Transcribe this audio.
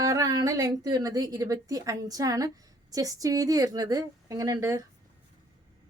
6 length വരുന്നത്, 25 ആണ് chest വീതി വരുന്നത്. എങ്ങനെയുണ്ട്?